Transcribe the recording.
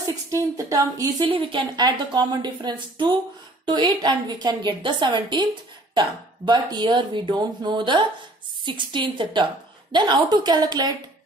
16th term, easily we can add the common difference 2 to it and we can get the 17th term. But here we don't know the 16th term. Then how to calculate?